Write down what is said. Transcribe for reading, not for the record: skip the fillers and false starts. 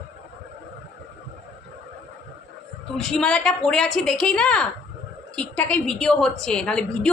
তুলসী মালাটা পরে আছি দেখেই না ঠিকঠাকই ভিডিও হচ্ছে, নাহলে ভিডিও।